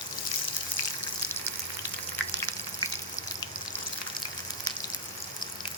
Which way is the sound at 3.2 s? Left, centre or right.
Centre.